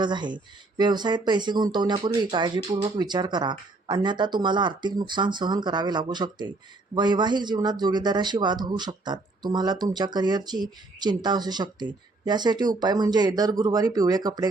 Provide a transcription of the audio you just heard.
आहे. व्यवसायात पैसे गुंतवण्यापूर्वी काळजीपूर्वक विचार करा, अन्यथा तुम्हाला आर्थिक नुकसान सहन करावे लागू शकते. वैवाहिक जीवनात जोडीदाराशी वाद होऊ शकतात. तुम्हाला तुमच्या करिअरची चिंता असू शकते. यासाठी उपाय म्हणजे दर गुरुवारी पिवळे कपडे.